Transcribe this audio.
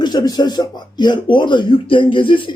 Bir ses yapma. Yani orada yük dengesi.